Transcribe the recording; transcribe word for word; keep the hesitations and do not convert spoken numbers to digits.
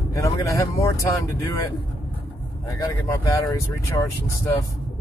And I'm gonna have more time to do it. I gotta get my batteries recharged and stuff.